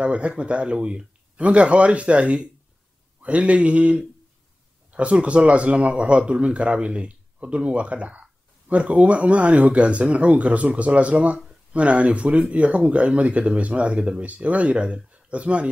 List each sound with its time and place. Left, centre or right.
0.0 s speech: right